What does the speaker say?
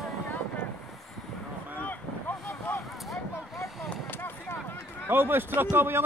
Kobus, terugkomen jongen.